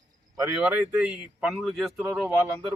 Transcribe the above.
మరి ఎవరైతే ఈ పనులు చేస్తున్నారో వాళ్ళందరూ.